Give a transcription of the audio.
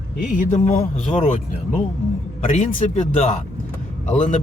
І їдемо зворотньо. Ну, в принципі, да. Але не.